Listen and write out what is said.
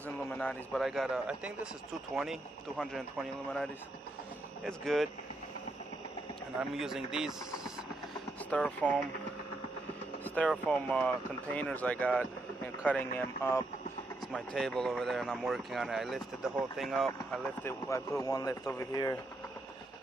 Luminaris, but I got I think this is 220 Luminaris. It's good. And I'm using these styrofoam containers I got and cutting them up. It's my table over there and I'm working on it. I lifted the whole thing up. I put one lift over here.